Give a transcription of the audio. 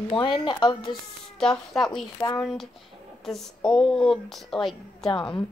One of the stuff that we found, this old, like, dumb.